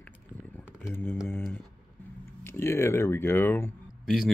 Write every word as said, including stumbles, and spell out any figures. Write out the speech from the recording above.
A little more bend in that. Yeah, there we go. These new